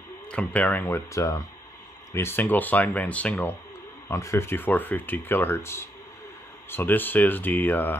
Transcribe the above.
Comparing with the single sideband signal on 5450 kilohertz. So this is the